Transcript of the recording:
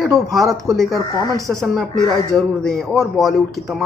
हो भारत को लेकर कमेंट सेक्शन में अपनी राय जरूर दें और बॉलीवुड की तमाम।